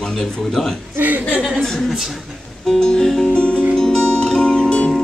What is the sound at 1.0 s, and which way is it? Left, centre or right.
Speech, right.